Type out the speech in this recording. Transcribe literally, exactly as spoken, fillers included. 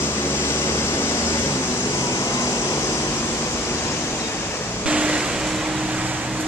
(no speech)